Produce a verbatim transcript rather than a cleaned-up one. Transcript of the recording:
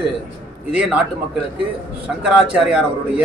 இதே நாட்டு மக்களுக்கு சங்கராச்சாரியார் அவருடைய.